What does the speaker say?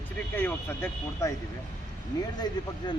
ಎಚ್ಚರಿಕೆ ಇವಾಗ ಸದ್ಯಕ್ಕೆ ಕೊಡ್ತಾ ಇದ್ದೀವಿ. ನೀಡದೇ ಇದ್ದ ಪಕ್ಷದಲ್ಲಿ.